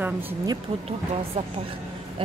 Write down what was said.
Mi się nie podoba zapach.